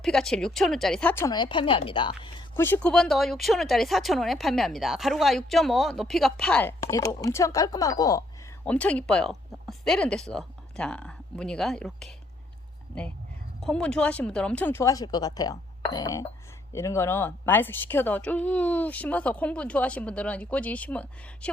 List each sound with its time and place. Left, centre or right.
0.0 s a woman's voice: centre
2.6 s speech: centre
13.6 s a woman's voice: centre